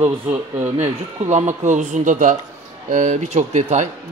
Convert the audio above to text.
Kılavuzu mevcut. Kullanma kılavuzunda da birçok detay.